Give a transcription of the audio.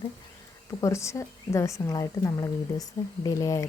അപ്പോൾ കുറച്ച് ദിവസങ്ങളായിട്ട് നമ്മളെ വീഡിയോസ് ഡിലേ ആയിരുന്നു.